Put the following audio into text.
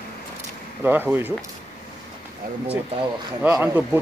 راه حوايجو. البوطه واخا. عنده.